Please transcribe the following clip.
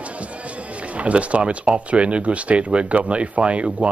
And this time it's off to Enugu State, where Governor Ifeanyi Ugwuanyi